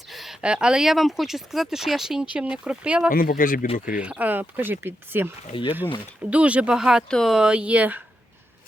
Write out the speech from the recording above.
Але я вам хочу сказати, що я ще нічим не кропила. А ну покажи білокрил. Покажи під цим. А є, думаєш? Дуже багато є.